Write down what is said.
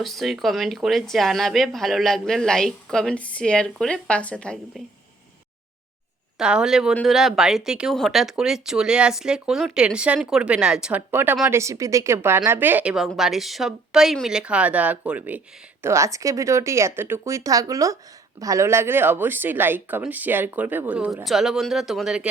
অবশ্যই কমেন্ট করে জানাবে। ভালো লাগলে like, comment, share করে পাশে থাকবে। তাহলে বন্ধুরা, বাড়িতে কেউ হঠাৎ করে চলে আসলে কোনো টেনশান করবে না, ঝটপট আমার রেসিপি দেখে বানাবে এবং বাড়ির সবাই মিলে খাওয়া দাওয়া করবে। তো আজকে ভিডিওটি এতটুকুই থাকলো। ভালো লাগলে অবশ্যই like, comment, share করবে বন্ধুরা। চলো বন্ধুরা, তোমাদেরকে।